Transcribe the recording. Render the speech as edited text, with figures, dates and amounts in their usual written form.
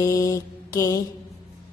K.